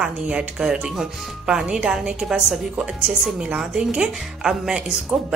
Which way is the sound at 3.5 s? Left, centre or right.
Centre.